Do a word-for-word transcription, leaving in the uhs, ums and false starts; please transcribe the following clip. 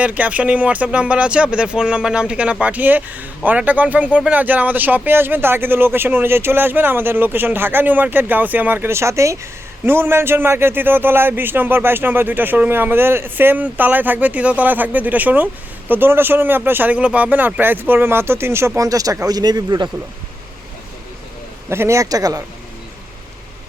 Caption imo WhatsApp number আছে, আপনাদের phone number, নাম, ঠিকানা পাঠিয়ে অর্ডারটা কনফার্ম করবেন। আর যারা আমাদের শপে আসবেন, তারা কিন্তু লোকেশন অনুযায়ী চলে আসবেন। আমাদের location Dhaka new market, Gausia মার্কেটের সাথেই নূর ম্যানশন মার্কেট, তৃতীয় তলায় বিশ নম্বর, বাইশ নম্বর দুইটা শোরুমে আমাদের সেম তালায় থাকবে, তৃতীয় তলায় থাকবে দুইটা শোরুম। তো দুটোটা শোরুমে আপনার শাড়িগুলো পাবেন। আর প্রাইস পড়বে মাত্র তিনশো পঞ্চাশ টাকা। ওই যে নেভি ব্লুটা খুলো, দেখেন এই একটা কালার।